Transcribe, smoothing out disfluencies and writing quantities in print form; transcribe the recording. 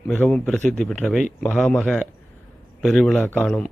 மிகவும் பிரசித்தி பெற்றவை. மகாமக பெருவிழா காணும்.